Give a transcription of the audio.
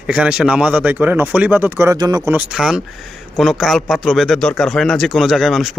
এখানে এসে নামাজ আদায় করে। নফল ইবাদত করার জন্য কোনো স্থান, কোনো কাল পাত্র ভেদের দরকার হয় না, যে কোনো জায়গায় মানুষ।